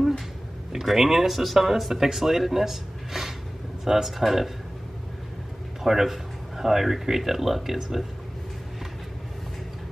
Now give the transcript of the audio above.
The graininess of some of this, the pixelatedness. So that's kind of part of how I recreate that look, is with